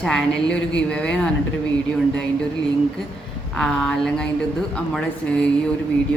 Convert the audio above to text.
ചാനലിൽ ഒരു give away എന്ന് പറഞ്ഞിട്ടൊരു വീഡിയോ ഉണ്ട്. അതിന്റെ ഒരു ലിങ്ക് അല്ലെങ്കിൽ അതിന്റെ ഇത് നമ്മുടെ ഈ ഒരു വീഡിയോ.